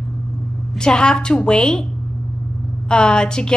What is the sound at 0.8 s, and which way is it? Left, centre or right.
A woman's voice, left.